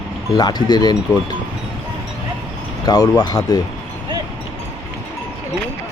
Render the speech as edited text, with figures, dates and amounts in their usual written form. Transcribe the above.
লাঠিতে রেনকোট, কারোর বা হাতে।